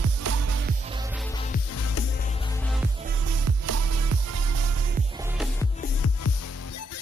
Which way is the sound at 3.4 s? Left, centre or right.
Right.